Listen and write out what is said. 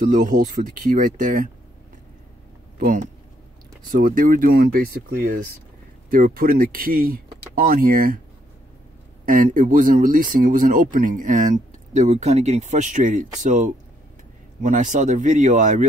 The little holes for the key right there. Boom. So what they were doing basically is they were putting the key on here and it wasn't releasing, it wasn't opening, and they were kind of getting frustrated. So when I saw their video, I